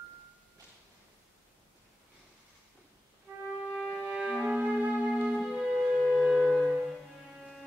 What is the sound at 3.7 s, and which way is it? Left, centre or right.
Music, centre.